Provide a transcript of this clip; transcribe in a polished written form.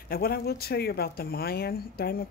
Now, what I will tell you about the Mayan diamond